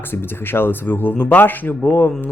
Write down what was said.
Собі захищали свою головну башню, бо ну,